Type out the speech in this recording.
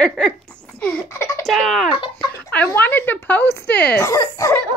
Stop. I wanted to post this.